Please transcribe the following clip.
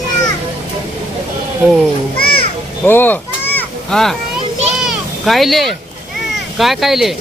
हो हो, हा, कायले काय कायले?